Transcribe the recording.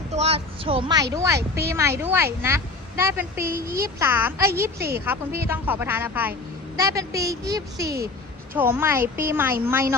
ตัวโฉมใหม่ด้วย ปีใหม่ด้วยนะ ได้เป็นปี 23 เอ้ย 24 ครับคุณพี่ต้องขอประทานอภัย ได้เป็นปี 24 โฉมใหม่ ปีใหม่ไม่